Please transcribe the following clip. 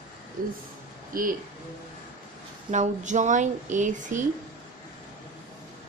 is A. Now join AC.